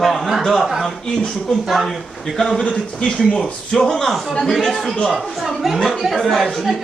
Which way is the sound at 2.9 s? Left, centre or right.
Left.